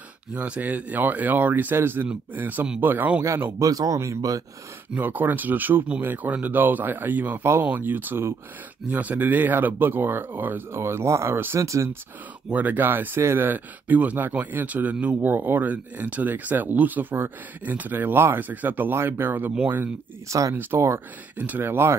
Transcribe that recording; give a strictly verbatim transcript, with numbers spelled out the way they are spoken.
You know what I'm saying? It, it already said this in, in some book. I don't got no books on me, but, you know, according to the Truth Movement, according to those I, I even follow on YouTube, you know what I'm saying, they had a book or, or, or, a, or a sentence where the guy said that people is not gonna enter the New World Order until they accept Lucifer into their lives, accept the light bearer, the morning shining star into their lives.